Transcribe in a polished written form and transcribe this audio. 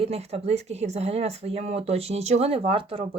Рідних та близьких і взагалі на своєму оточенні, чого не варто робити.